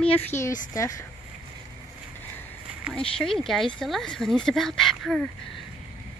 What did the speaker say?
Me a few stuff. I want to show you guys the last one is the bell pepper.